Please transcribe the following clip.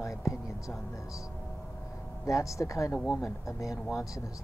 My opinions on this. That's the kind of woman a man wants in his